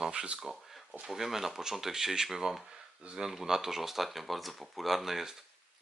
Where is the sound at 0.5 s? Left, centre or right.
Centre.